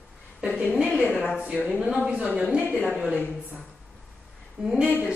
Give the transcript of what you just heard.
Perché nelle relazioni non ho bisogno né della violenza, né del